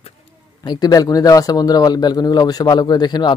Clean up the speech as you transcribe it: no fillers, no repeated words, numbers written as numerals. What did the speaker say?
একটি ব্যালকনি দেওয়া আছে বন্ধুরা, ব্যালকনিগুলো অবশ্যই ভালো করে দেখে নেবেন।